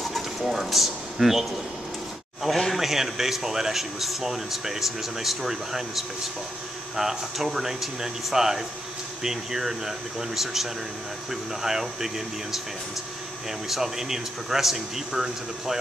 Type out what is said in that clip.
It deforms locally. I'm holding in my hand a baseball that actually was flown in space, and there's a nice story behind this baseball. October 1995, being here in the Glenn Research Center in Cleveland, Ohio, big Indians fans, and we saw the Indians progressing deeper into the playoffs.